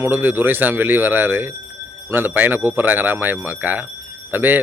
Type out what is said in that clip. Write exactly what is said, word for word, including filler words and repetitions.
முடிந்து துரைசாமி வெளியே வராரு. இன்னும் அந்த பையனை கூப்பிட்றாங்க ராமாயம் அக்கா. தம்பி.